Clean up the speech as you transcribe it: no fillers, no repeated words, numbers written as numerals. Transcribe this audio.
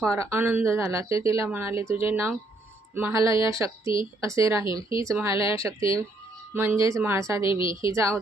फार आनंद झाला. ते तिला म्हणाले, तुझे नाव महालयाशक्ती असे राहील. हीच महालयाशक्ती म्हणजेच म्हाळसादेवी. हिचा.